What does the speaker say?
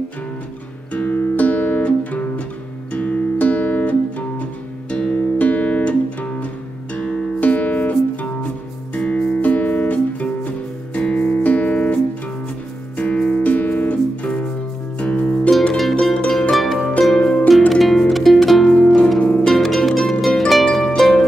(no speech)